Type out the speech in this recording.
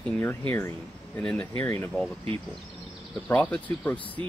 In your hearing and in the hearing of all the people. The prophets who proceed.